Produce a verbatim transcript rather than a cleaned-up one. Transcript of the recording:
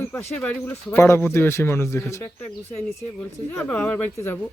ওই পাশের বাড়িগুলো সবাই পাড়া প্রতিবেশী মানুষ দেখেছে। ব্যাগটা গুছাই নিচে বলছে যে আবার বাবার বাড়িতে যাবো।